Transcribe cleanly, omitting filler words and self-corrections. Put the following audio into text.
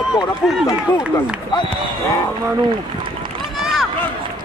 Ancora, puntali, puntali. Ah, Manu.